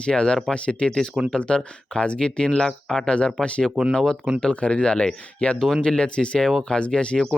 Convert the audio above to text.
85,533 quintal तर खाजगी 3,08,589 quintal खरेदी झालं आहे. या दोन जिल्ह्यात CCI व खाजगी अशी एकूण.